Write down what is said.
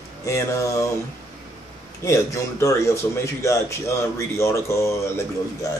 And yeah, June the 30th. So make sure you guys read the article and let me know what you guys.